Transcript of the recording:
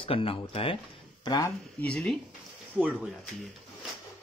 करना होता है, pram easily fold हो जाती है।